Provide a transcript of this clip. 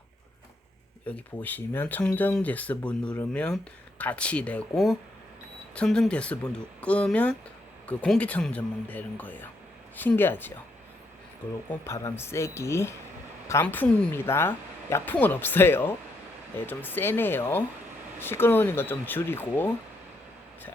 여기 보시면 청정제습부 누르면 같이 되고 청정제습부 끄면 그 공기청정만 되는 거예요. 신기하죠? 그리고 바람 세기, 강풍입니다. 약풍은 없어요. 네, 좀 세네요. 시끄러우니까 좀 줄이고. 자,